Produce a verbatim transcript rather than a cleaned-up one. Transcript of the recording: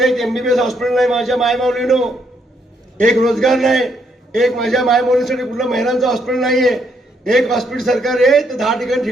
एक MBBS hospital नाही माझ्या मायमाऊलीनो, एक रोजगार नाही, एक माझ्या मायमाऊलीसाठी कुठलं महिलांचं हॉस्पिटल नाहीये. एक हॉस्पिटल सरकार आहे तर दहा ठिकाणी.